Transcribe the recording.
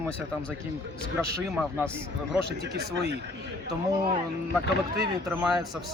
Там за ким з грошима, в нас гроші тільки свої. Тому на колективі тримається все.